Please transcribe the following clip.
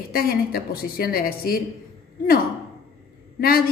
Estás en esta posición de decir, no, nadie.